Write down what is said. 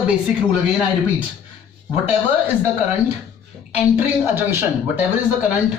Basic rule again, I repeat, whatever is the current entering a junction, whatever is the current